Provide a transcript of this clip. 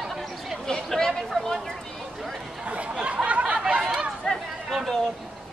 Grab it from underneath. Come on, Bella.